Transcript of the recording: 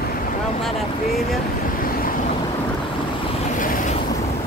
Uma maravilha.